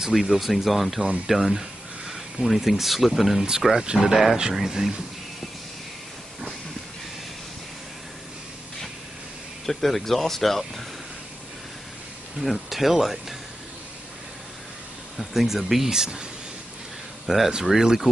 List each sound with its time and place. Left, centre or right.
0.0 s speech: centre
3.3 s speech: centre
9.7 s speech: centre
12.4 s speech: centre
15.3 s speech: centre
17.3 s speech: centre